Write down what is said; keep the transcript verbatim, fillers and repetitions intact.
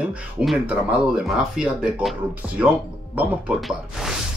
Un entramado de mafia, de corrupción. Vamos por partes.